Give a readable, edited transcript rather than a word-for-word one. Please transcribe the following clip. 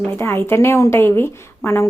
అయితే అయితేనే ఉంటాయి ఇవి. మనం.